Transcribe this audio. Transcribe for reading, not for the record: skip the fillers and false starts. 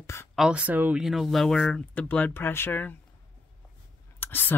Also, you know, lower the blood pressure. So.